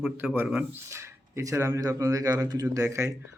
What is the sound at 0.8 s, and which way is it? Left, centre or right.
A man's voice, right.